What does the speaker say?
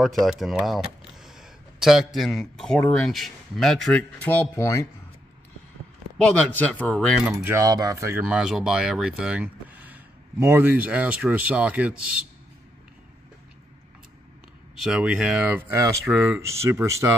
Tekton, wow. Tekton quarter inch metric 12 point. Bought that set for a random job. I figured might as well buy everything. More of these Astro sockets. So we have Astro Superstar.